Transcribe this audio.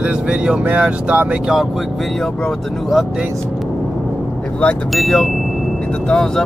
This video, man, I just thought I'd make y'all a quick video, bro, with the new updates. If you like the video, hit the thumbs up.